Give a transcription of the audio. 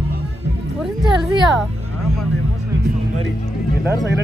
புரிஞ்சு அழுதியா? ஆமா, அந்த எமோஷனல் மாதிரி எல்லாரும்.